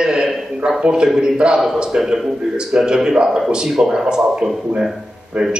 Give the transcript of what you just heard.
Un rapporto equilibrato tra spiaggia pubblica e spiaggia privata, così come hanno fatto alcune regioni.